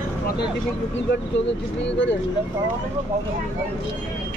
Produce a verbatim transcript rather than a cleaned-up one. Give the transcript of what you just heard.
আমাদের TV booking করে, তোদের টিভি করে।